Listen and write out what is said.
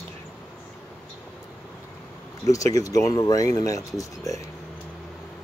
Looks like it's going to rain in Athens today.